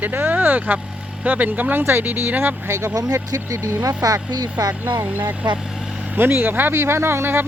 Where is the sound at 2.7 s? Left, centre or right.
Right.